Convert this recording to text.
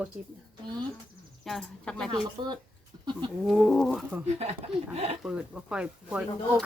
คลิป มี จักนาที เปิด โอ้ เปิดบ่ค่อยโอ